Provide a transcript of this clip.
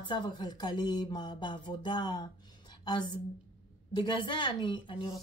הכלכלי, בעבודה. אז בגלל זה אני.